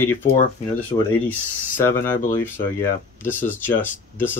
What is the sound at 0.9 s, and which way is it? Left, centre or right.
Speech, centre.